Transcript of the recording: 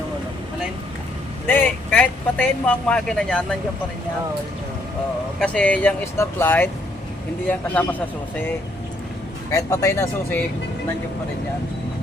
Alin? Hindi, kahit patayin mo ang makina niya, nandiyan pa rin yan. Oo, yun nga. Oo, kasi yung stoplight, hindi yan kasama sa susi. Kahit patay na susi, nandiyan pa rin yan.